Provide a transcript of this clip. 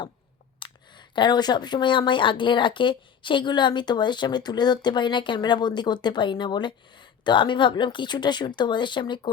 কারণ ও সবসময় আমায় আগলে রাখে, সেইগুলো আমি তোমাদের সামনে তুলে ধরতে পারি না, ক্যামেরা বন্দি করতে পারি না বলে। তো আমি ভাবলাম কিছুটা শ্যুট তোমাদের সামনে।